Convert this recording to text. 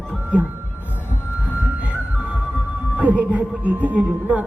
ทุกอย่าง เพื่อให้ได้ผู้หญิงที่ยืนอยู่หน้า